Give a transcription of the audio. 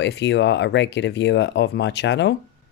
If you are a regular viewer of my channel.